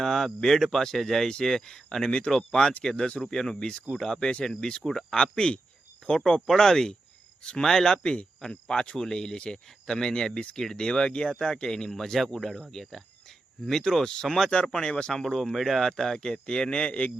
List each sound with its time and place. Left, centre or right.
0.0 s a sound: centre
0.4 s speech: centre
4.2 s a man's voice: left
4.4 s a man's voice: centre
8.0 s speech: left
15.1 s speech: centre
15.9 s a man's voice: centre